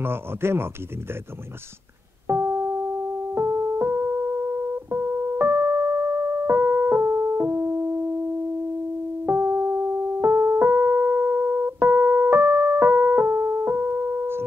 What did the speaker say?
のテーマを聞いてみたいと思います。